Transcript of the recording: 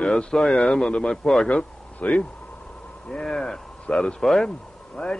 Yes, I am, under my parka. See? Yeah. Satisfied? Why